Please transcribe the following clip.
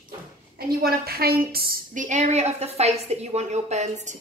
And you want to paint the area of the face that you want your burns to